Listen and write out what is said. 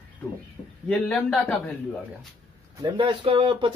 2। ये लेमडा का वैल्यू आ गया, लेमडा स्क्वायर बराबर।